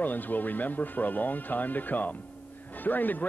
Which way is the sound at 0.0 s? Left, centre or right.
Left.